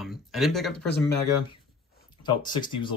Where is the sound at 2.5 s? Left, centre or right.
Centre.